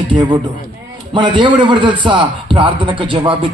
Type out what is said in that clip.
దేవుడు. మన దేవుడు ఎవరు తెలుసా? ప్రార్థనకు జవాబు.